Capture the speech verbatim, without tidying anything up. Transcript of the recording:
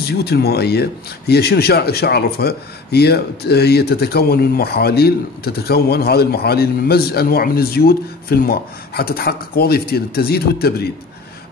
الزيوت المائية هي شنو؟ شو اعرفها؟ هي هي تتكون من محاليل، تتكون هذه المحاليل من مزج أنواع من الزيوت في الماء حتى تحقق وظيفتين، التزييت والتبريد.